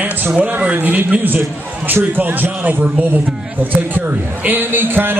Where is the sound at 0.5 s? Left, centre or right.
Right.